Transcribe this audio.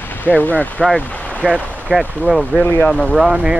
Okay, we're going to try to catch a little Villie on the run here.